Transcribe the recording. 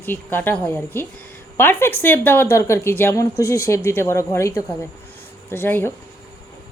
কি কাটা হয় আর কি। পারফেক্ট শেপ দেওয়ার দরকার কি, যেমন খুশি শেপ দিতে পারো, ঘরেই তো খাবে। তো যাই হোক।